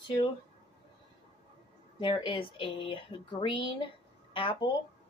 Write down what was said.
Two. There is a green apple.